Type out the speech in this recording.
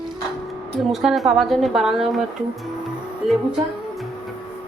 মুস্কানের পাওয়ার জন্য বানালাম একটু লেবু চা।